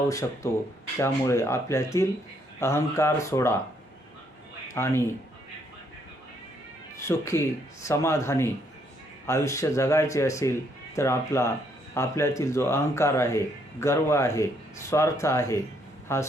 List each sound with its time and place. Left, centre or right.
0.1 s speech: centre
4.7 s speech: centre
7.1 s speech: centre